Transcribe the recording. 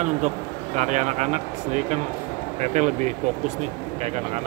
Untuk karya anak-anak sendiri kan Teteh lebih fokus nih kayak ke anak-anak.